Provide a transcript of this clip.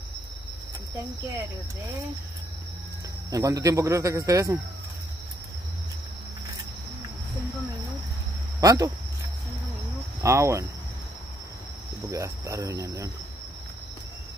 Tengo que hervir. ¿En cuánto tiempo cree usted que esté eso? 5 minutos. ¿Cuánto? 5 minutos. Ah, bueno. Sí, porque ya es tarde, doña Leona.